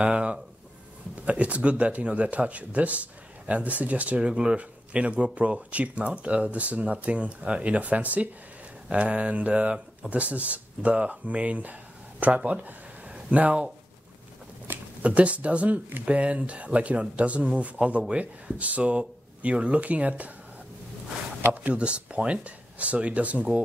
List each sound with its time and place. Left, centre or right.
0.0 s speech: right
4.3 s speech: centre
4.6 s speech: right
14.7 s speech: right
21.5 s speech: right